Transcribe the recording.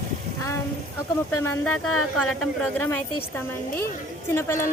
ఒక 30 మంది దాకా కోలాటం ప్రోగ్రామ్ అయితే ఇస్తామండి. చిన్నపిల్లల.